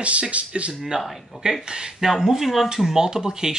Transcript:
6 is 9, okay? Now, moving on to multiplication.